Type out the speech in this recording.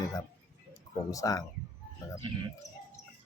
ครับ โครงสร้างนะครับ อือฮึ